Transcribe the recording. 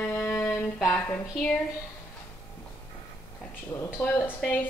And bathroom here. Got your little toilet space.